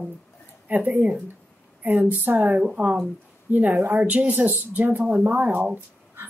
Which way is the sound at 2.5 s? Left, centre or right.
Centre.